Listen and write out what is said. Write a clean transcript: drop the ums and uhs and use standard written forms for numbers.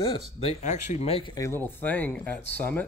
This, they actually make a little thing at Summit.